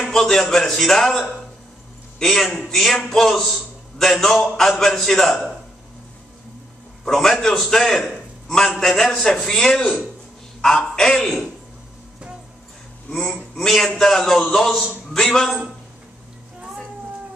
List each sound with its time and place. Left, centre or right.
0.1 s a man's voice: centre
7.1 s a man's voice: centre
11.0 s a man's voice: centre
13.1 s a man's voice: centre